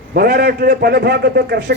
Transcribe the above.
മഹാരാഷ്ട്രയിലെ പല ഭാഗത്തും കർഷക